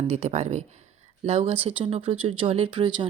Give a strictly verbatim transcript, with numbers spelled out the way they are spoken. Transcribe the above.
দিতে পারবে। লাউ গাছের জন্য প্রচুর জলের প্রয়োজন।